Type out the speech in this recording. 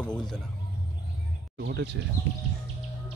বকুলতলা। ঘটেছে।